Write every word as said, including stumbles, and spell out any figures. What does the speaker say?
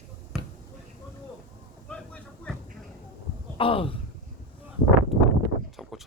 아. 잡고.